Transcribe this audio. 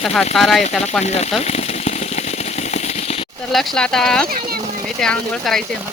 तर हा चारा आहे, त्याला पाणी जातं. तर लक्षला आता इथे आंघोळ करायची आहे.